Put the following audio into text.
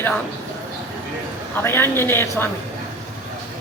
Abhayanjaneya Swamy.